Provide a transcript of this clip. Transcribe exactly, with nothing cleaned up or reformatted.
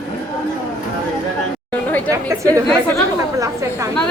এটা মিক্স করে। তারপর লাস্টে একটা।